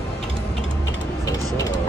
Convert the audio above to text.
For sure.